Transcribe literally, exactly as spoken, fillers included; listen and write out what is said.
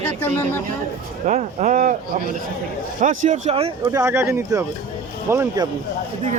হ্যাঁ হ্যাঁ হ্যাঁ, শিওর। আরে ওটা আগে আগে নিতে হবে। বলেন কি আপনি?